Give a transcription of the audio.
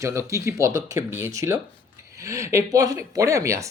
জন্য কী কী পদক্ষেপ নিয়েছিল, এরপর পরে আমি আসছি।